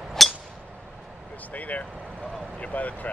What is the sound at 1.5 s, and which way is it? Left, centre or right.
Speech, left.